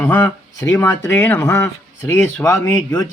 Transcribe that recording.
నమః. శ్రీమాత్రే నమః. శ్రీ స్వామి జ్యోతి.